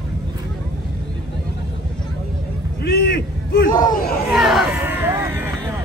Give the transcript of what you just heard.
Ready, pull.